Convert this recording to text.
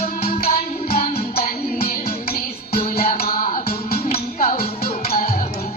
കണ്ഠം തന്നിൽ നിസ്തുലമാകും കൗസ്തുഭവും.